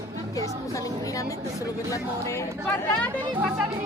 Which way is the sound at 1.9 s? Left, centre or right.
Left.